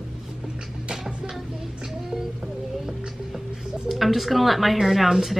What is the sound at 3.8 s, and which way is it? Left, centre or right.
A woman's voice, centre.